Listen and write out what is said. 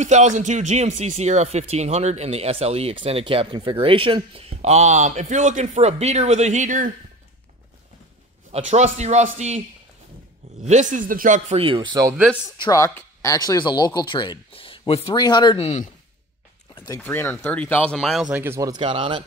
2002 GMC Sierra 1500 in the SLE extended cab configuration. If you're looking for a beater with a heater, a trusty rusty, this is the truck for you. So this truck actually is a local trade with 330,000 miles, I think is what it's got on it.